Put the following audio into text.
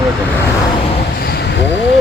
โอ้